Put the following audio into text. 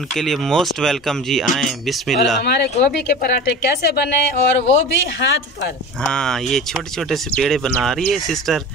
उनके लिए most welcome जी, आए बिस्मिल्लाह। हमारे गोभी के पराठे कैसे बने और वो भी हाथ पर। हाँ, ये छोटे छोटे से पेड़े बना रही है सिस्टर।